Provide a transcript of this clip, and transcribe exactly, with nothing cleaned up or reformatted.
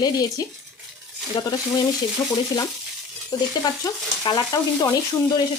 দিয়েছি যতটা সিমুই আমি সেদ্ধ করেছিলাম। তো দেখতে পাচ্ছ কালারটাও কিন্তু অনেক সুন্দর এসেছে।